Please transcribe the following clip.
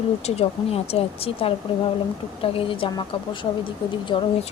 উঠছে যখনই আঁচড়াচ্ছি। তারপরে ভাবলাম টুকটাক এই যে জামা কাপড় সব এদিক ওদিক জড়ো হয়েছে।